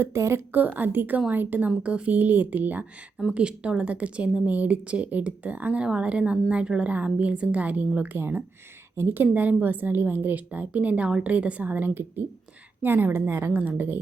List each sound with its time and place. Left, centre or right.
0.0 s a woman's voice: right
0.5 s a woman's voice: right
3.3 s a woman's voice: centre; by 13.5 s right
13.5 s a woman's voice: right